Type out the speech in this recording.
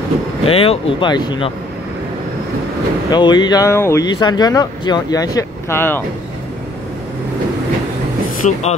还有500星哦。有513 513圈的，进往宜兰线开哦。苏澳。